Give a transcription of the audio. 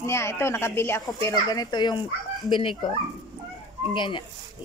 Niya, ito, nakabili ako pero ganito yung bili ko. Ganyan.